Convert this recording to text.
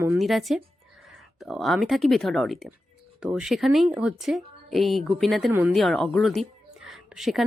মন্দির আছে। তো আমি থাকি বেথুয়াডহরিতে, তো সেখানেই হচ্ছে এই গোপীনাথের মন্দির অগ্রদ্বীপ। তো সেখানে।